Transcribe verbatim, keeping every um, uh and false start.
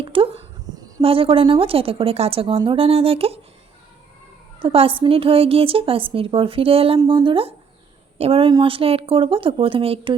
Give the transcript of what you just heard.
একটু ভাজা করে নেবো, যাতে করে কাঁচা গন্ধটা না থাকে। তো পাঁচ মিনিট হয়ে গিয়েছে, পাঁচ মিনিট পর ফিরে এলাম বন্ধুরা। এবার আমি মশলা অ্যাড করব। তো প্রথমে একটু।